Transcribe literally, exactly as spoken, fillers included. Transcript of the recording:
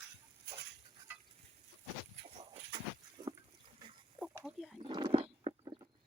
또 거기 아닌데.